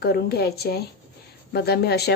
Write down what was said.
करून घ्यायचे आहे. बघा, मी अशा.